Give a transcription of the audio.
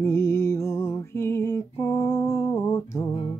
を引こうと。